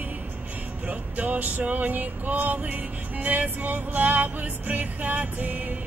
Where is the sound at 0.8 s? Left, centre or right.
Right.